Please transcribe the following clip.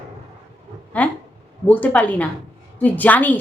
হ্যাঁ, বলতে পারলি না। তুই জানিস।